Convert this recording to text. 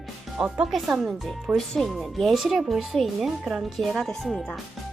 어떻게 썼는지 볼 수 있는 예시를 볼 수 있는 그런 기회가 됐습니다.